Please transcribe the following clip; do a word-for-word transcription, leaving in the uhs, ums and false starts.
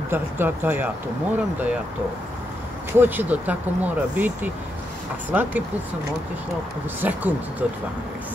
Da, da, da ja to moram, da ja to hoću, da tako mora biti, a svaki put sam otišla u sekund do dvanaest.